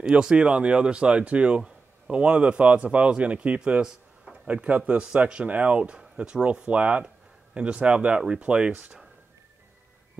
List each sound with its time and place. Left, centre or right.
0.0 s speech: centre